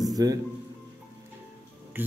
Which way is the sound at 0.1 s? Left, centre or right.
Centre.